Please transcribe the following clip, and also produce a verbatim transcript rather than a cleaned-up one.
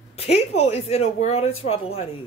People is in a world of trouble, honey.